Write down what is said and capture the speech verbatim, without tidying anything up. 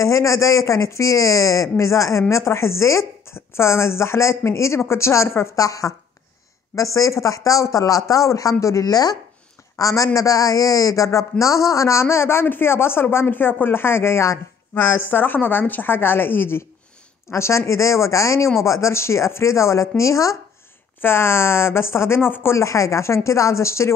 هنا ده كانت فيه مزا- مطرح الزيت، فزحلقت من ايدي، ما كنتش عارفه افتحها، بس إيه فتحتها وطلعتها والحمد لله. عملنا بقى إيه، جربناها. أنا عم بعمل فيها بصل وبعمل فيها كل حاجة يعني، ما الصراحة ما بعملش حاجة على ايدي عشان ايديا وجعاني وما بقدرش افردها ولا اتنيها، فبستخدمها في كل حاجة. عشان كده عاوزه اشتري.